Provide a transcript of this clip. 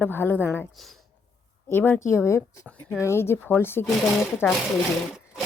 ভালো দাঁড়ায়। এবার কী হবে, এই যে ফলসে কিন্তু আমি একটা চার সেলাই দেবো।